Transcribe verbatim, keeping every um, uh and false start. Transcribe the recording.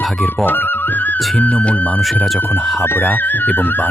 ভাগের পর ছিন্নমূল মানুষেরা যখন হাবড়া এবং।